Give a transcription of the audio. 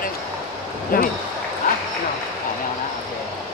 No. ไม่เอานะโอเค.